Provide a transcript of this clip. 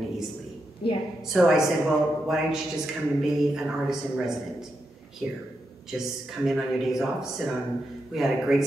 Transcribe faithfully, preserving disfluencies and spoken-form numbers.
Easily. Yeah. So I said, well, why don't you just come and be an artist in resident here? Just come in on your days off, sit on, we had a great